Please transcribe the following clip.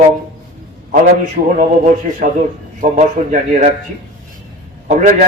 এবং আগামী শুভ নববর্ষের সাদর সম্ভাষণ জানিয়ে রাখছি। আপনারা।